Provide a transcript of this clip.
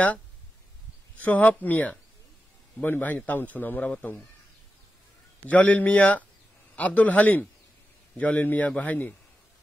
Sohab Mia, boni bahaini town Sonamura bo tongo. Jolil Mia, Abdul Halim, Jolil Mia bahaini.